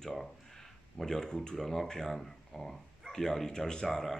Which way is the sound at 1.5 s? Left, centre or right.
Centre.